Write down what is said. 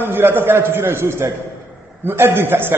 Jira dadka anaa tujinayo soo istaagi mu'adinka iska.